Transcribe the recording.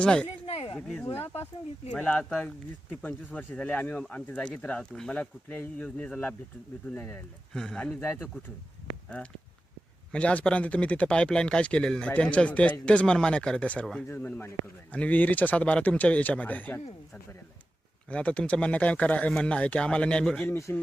नाही. घेतलीच नाही. घेतलीच नाही. मुळापासून घेतली. मला आता 20 ते 25 वर्ष झाले, आम्ही आमच्या जागेत राहतो. मला कुठल्याही योजनेचा लाभ भेटून नाही राहिला. आम्ही जायचं कुठं, हा? म्हणजे आजपर्यंत तुम्ही तिथं पाईपलाईन काहीच केलेलं नाही. त्यांच्या तेच मनमान्या करत आहे सर्व. त्यांचेच मनमाने करू राहिले. आणि विहिरीचा सातबारा तुमच्या याच्यामध्ये आहे. आमच्या सातबाऱ्याला आहे. म्हणजे आता तुमचं म्हणणं काय म्हणणं आहे की आम्हाला न्याय मिळ ड्रिल मशीन.